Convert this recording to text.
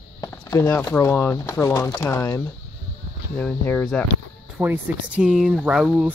It's been out for a long time. And then here's that 2016 Raul